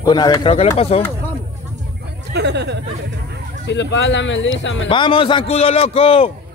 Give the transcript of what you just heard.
Una vez creo que lo pasó. Si lo pasa la Melissa, me la... ¡Vamos, zancudo loco!